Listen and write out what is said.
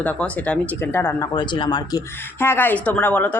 দেখো সেটা আমি চিকেনটা রান্না করেছিলাম আর কি। হ্যাঁ গাইস, তোমরা বলো তো।